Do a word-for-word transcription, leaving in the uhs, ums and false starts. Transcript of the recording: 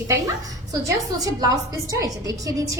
তাই না? So just হচ্ছে ব্লাউজ পিসটা এই যে দেখিয়ে দিচ্ছি।